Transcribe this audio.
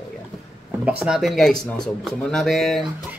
So, yan. Unbox natin guys, no? So, buksan muna natin.